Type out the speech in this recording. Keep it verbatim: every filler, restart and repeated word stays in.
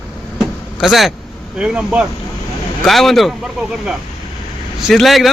कसं आहे? एक नंबर. काय म्हणतो? नंबर कोकण का. शिजला एकदम.